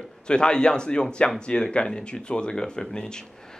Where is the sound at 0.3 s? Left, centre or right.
Centre.